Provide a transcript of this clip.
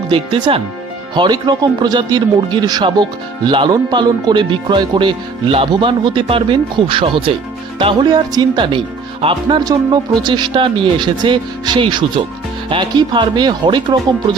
দেখতে চান? হরেক রকম প্রজাতির মুরগির শাবক লালন পালন করে বিক্রয় করে লাভবান হতে পারবেন খুব সহজেই। তাহলে আর চিন্তা নেই, আপনার জন্য প্রচেষ্টা নিয়ে এসেছে সেই সুযোগ। একই ফার্মে হরেক রকম।